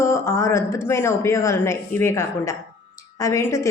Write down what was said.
6 అద్భుతమైన ఉపయోగాలు ఉన్నాయి. ఇవే కాకుండా అవేంటో.